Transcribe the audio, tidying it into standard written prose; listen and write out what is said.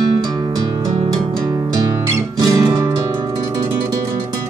(no speech)